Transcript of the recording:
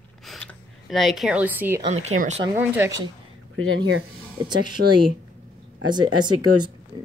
And I can't really see it on the camera, so I'm going to actually put it in here. It's actually, as it goes.